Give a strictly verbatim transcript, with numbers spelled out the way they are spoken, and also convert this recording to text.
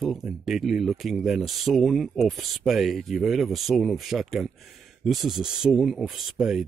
And deadly looking than a sawn-off spade. You've heard of a sawn-off shotgun. This is a sawn-off spade.